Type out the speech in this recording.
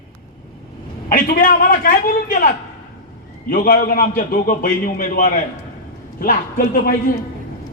आणि तुम्ही आम्हाला काय बोलून गेलात? योगायोगानं आमच्या दोघं बहिणी उमेदवार आहे. तुला अक्कल तर पाहिजे.